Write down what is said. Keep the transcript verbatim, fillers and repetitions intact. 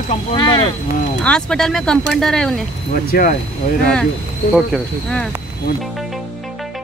Compounder है। Hospital में compounder है उन्हें। अच्छा है वही राजू। ओके। हाँ।